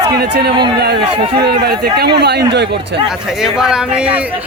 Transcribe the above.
কিনেছেন এবং শ্বশুরের বাড়িতে কেমন এনজয় করছেন? আচ্ছা, এবার আমি